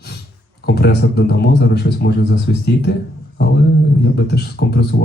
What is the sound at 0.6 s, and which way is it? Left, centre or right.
Speech, left.